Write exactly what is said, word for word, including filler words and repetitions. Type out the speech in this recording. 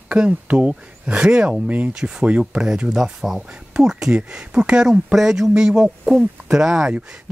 Encantou realmente foi o prédio da F A O. Por quê? Porque era um prédio meio ao contrário.